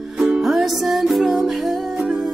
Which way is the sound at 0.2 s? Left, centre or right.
Centre.